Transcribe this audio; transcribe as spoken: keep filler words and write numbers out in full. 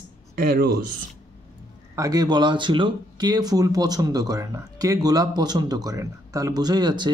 a rose? আগে বলা ছিল কে ফুল পছন্দ করে না, কে গোলাপ পছন্দ করে না। তাহলে বোঝাই যাচ্ছে।